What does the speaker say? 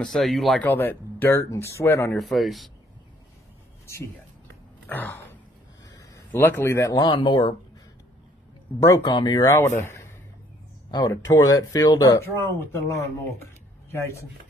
Say you like all that dirt and sweat on your face. Shit. Oh. Luckily that lawnmower broke on me, or I would have tore that field up. What's wrong with the lawnmower, Jason?